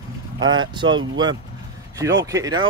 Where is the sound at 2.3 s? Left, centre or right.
Centre.